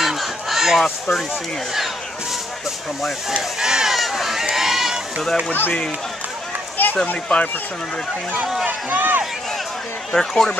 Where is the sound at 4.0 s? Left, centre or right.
Centre.